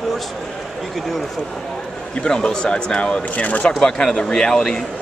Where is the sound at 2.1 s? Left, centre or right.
Centre.